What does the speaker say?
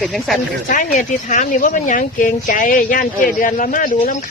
เป็นจังซั่น สาเหตุที่ถามนี่ว่ามันหยังเกรงใจย่านเจเดือนว่ามาดูลำ